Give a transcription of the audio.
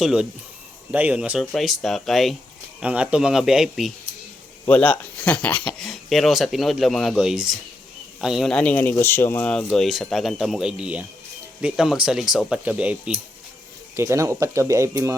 Sulod, dayon ma-surprise ta kay ang ato mga VIP wala. Pero sa tinuod lang, mga guys, ang ingon ani nga negosyo, mga guys, sa tagan ta mog idea, di ta magsalig sa upat ka VIP. Kay kanang upat ka VIP, mga